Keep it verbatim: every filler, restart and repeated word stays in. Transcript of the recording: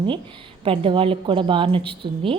పెద్దవాళ్ళకి కూడా బాగా నచ్చుతుంది.